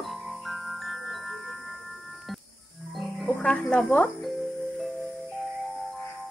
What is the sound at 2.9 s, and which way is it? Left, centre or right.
Music, centre.